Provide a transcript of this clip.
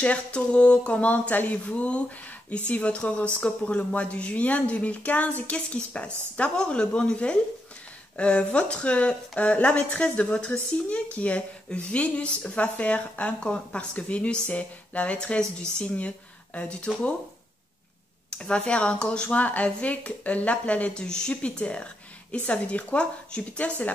Cher Taureau, comment allez-vous? Ici votre horoscope pour le mois de juin 2015. Et qu'est-ce qui se passe? D'abord, la bonne nouvelle, la maîtresse de votre signe, qui est Vénus, va faire parce que Vénus est la maîtresse du signe du Taureau, va faire un conjoint avec la planète de Jupiter. Et ça veut dire quoi? Jupiter, c'est la